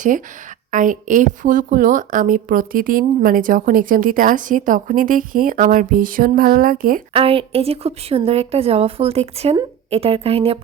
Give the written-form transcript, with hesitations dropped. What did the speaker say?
আর এই ফুলগুলো আমি প্রতিদিন মানে যখন এক্সাম দিতে আসি তখনই দেখি, আমার ভীষণ ভালো লাগে। আর এই যে খুব সুন্দর একটা জবা ফুল দেখছেন, এটার কাহিনী।